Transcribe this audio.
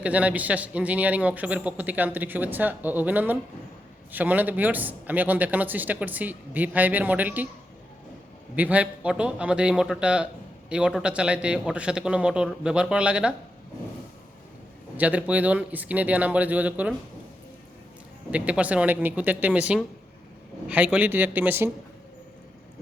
জানাই বিশ্বাস ইঞ্জিনিয়ারিং ওয়ার্কশপের পক্ষ থেকে আন্তরিক শুভেচ্ছা ও অভিনন্দন। সম্মানিত ভিউয়ার্স, আমি এখন দেখানোর চেষ্টা করছি V5-এর মডেলটি, V5 auto. আমাদের এই অটোটা চালাইতে অটোর সাথে কোনো মোটর ব্যবহার করা লাগে না। যাদের প্রয়োজন স্ক্রিনে দেওয়া নাম্বারে যোগাযোগ করুন। দেখতে পাচ্ছেন অনেক নিখুঁত একটি মেশিন, হাই কোয়ালিটির একটি মেশিন।